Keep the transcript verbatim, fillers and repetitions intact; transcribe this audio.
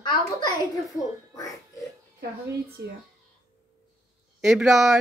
Aa, bu da Ece Kahve içiyor. Ebrar.